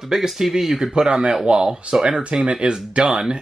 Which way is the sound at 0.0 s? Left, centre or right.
Centre.